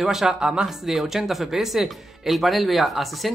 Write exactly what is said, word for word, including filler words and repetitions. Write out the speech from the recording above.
Vaya a más de ochenta F P S, el panel vea a sesenta.